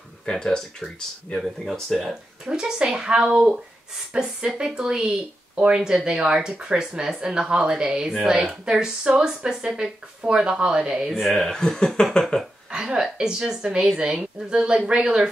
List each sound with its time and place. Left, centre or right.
0.2 s speech: centre
2.4 s a woman's voice: centre
11.2 s speech: centre
12.7 s a woman's voice: centre